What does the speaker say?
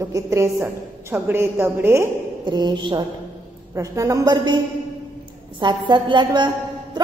તો કે 63. છગડે તગડે 63. પ્રશ્ન નંબર 2, 7 7 લાડવા.